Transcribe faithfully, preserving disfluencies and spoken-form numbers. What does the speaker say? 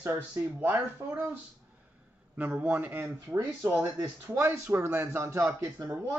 S R C wire photos. Number one and three. So I'll hit this twice. Whoever lands on top gets number one.